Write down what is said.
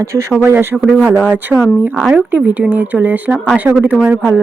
আছো সবাই? আশা করি ভালো আছো। আমি আরও একটি ভিডিও নিয়ে চলে আসলাম। আশা করি তোমার ভালো।